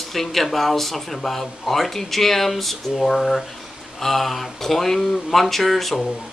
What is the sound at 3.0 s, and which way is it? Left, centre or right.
Speech, centre.